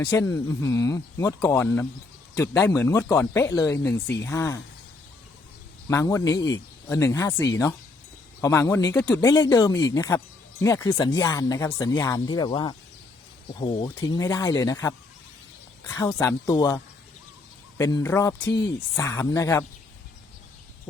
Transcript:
เช่นงวดก่อนจุดได้เหมือนงวดก่อนเป๊ะเลย145มางวดนี้อีก154เนาะ พอมางวดนี้ก็จุดได้เลขเดิมอีกนะครับ เนี่ยคือสัญญาณนะครับ สัญญาณที่แบบว่า โอ้โหทิ้งไม่ได้เลยนะครับ เข้า3ตัว เป็นรอบที่3นะครับ